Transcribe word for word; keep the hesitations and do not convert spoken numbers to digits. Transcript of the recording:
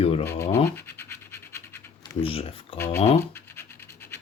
Biuro. Drzewko.